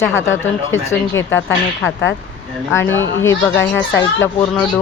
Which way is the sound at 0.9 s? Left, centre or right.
Centre.